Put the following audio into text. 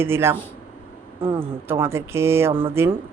দিলাম। তোমাদেরকে অন্যদিন।